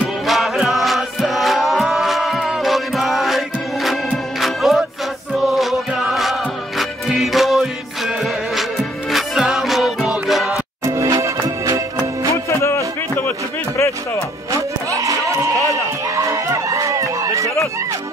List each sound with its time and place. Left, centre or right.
0.3 s chant: centre
4.4 s music: centre
5.3 s chant: centre
6.8 s music: centre
10.9 s music: right
12.4 s music: left
14.5 s a sound: right